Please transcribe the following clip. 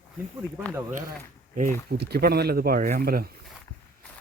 ഏയ്, പുതുക്കി പണിതല്ല, ഇത് പഴയ അമ്പലം.